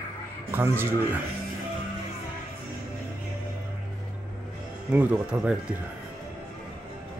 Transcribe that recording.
感じるムードが漂ってる。